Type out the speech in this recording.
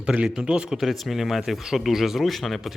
Прилітну доску 30 мм, що дуже зручно, не потрібно.